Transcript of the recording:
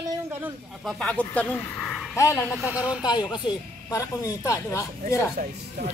Na yung ganun, papagod ka nun. Kaya lang nagkakaroon tayo kasi para kumita, di ba? Tira. Exercise.